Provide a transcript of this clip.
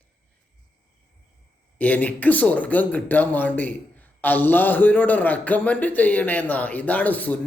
എനിക്ക് സ്വർഗം കിട്ടാൻ വേണ്ടി അള്ളാഹുവിനോട് റെക്കമെൻഡ് ചെയ്യണേന്നാ. ഇതാണ്.